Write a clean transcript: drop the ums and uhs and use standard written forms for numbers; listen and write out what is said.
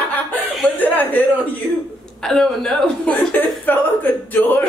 What did I hit on you? I don't know. It felt like a door.